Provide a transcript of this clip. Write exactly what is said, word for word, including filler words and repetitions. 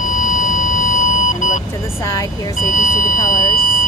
And look to the side here so you can see the colors.